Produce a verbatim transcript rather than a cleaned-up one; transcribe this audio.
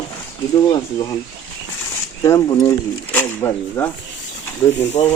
Video বানাচ্ছি যখন shampoo নিয়েছি একবারই, যা দুই দিন পর।